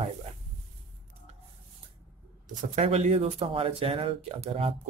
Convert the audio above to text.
Bye bye. तो subscribe कर लीजिए दोस्तों हमारा चैनल अगर आपको।